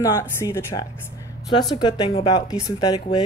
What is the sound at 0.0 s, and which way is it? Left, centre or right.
A woman's voice, centre.